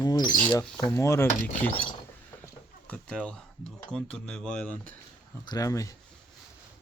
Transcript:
Ну і як комора, в якій котел двохконтурний Вайлант, окремий.